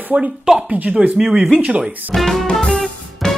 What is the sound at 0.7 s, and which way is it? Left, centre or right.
Speech, right.